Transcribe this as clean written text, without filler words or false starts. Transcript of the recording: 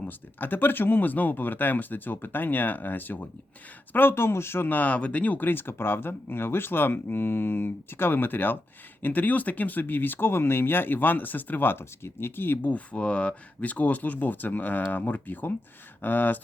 Мости. А тепер чому ми знову повертаємося до цього питання сьогодні? Справа в тому, що на виданні "Українська правда" вийшла цікавий матеріал, інтерв'ю з таким собі військовим на ім'я Іван Сестриватовський, який був військовослужбовцем морпіхом.